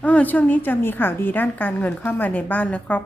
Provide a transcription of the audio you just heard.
ช่วงนี้จะมีข่าวดีด้านการเงินเข้ามาในบ้านและครอบ